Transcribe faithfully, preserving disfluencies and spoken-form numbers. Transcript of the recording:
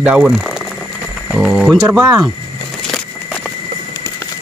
Daun. Oh. Kuncer, Bang.